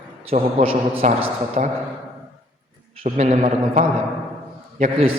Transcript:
Цього Божого царства, так? Щоб ми не марнували. Я колись